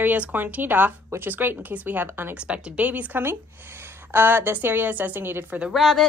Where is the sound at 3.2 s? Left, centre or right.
Right.